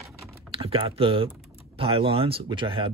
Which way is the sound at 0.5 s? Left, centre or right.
Right.